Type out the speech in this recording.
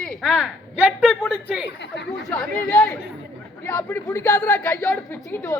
எட்டி புடிச்சி. ஐயோ சாமி, டேய், நீ அப்படி பிடிக்காதடா, கையோடு பிச்சுக்கிட்டு.